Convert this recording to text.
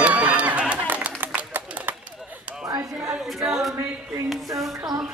Why'd you have to go and make things so complicated?